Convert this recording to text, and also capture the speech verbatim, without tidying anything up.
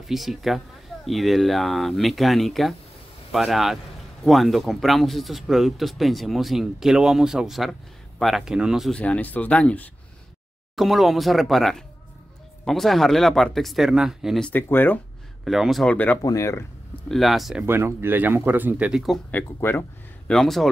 Física y de la mecánica para cuando compramos estos productos pensemos en qué lo vamos a usar para que no nos sucedan estos daños. ¿Cómo lo vamos a reparar? Vamos a dejarle la parte externa en este cuero. Le vamos a volver a poner las, bueno, le llamo cuero sintético, eco cuero. Le vamos a volver